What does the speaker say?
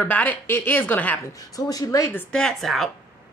About it, it is going to happen. So when she laid the stats out,